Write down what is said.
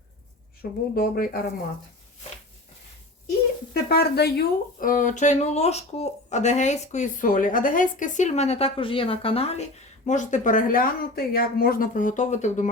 Щоб був добрий аромат. І тепер даю чайну ложку адигейської солі. Адигейська сіль в мене також є на каналі. Можете переглянути, як можна приготувати в домашньому.